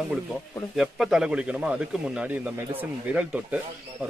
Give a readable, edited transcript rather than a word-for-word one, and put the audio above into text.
குளிப்போம். எப்ப தலை குளிக்கணுமோ அதுக்கு முன்னாடி இந்த மெடிசன் விரல் தொட்டு ஒரு